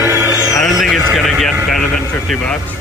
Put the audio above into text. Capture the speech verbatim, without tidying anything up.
I don't think it's gonna get better than fifty bucks.